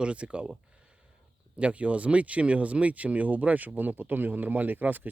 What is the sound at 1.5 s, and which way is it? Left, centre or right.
Speech, right.